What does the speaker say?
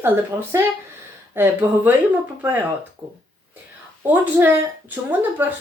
Але про все поговоримо по порядку. Отже, чому на першому